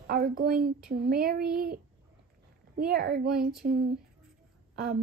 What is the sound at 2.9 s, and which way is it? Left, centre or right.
A woman's voice, right.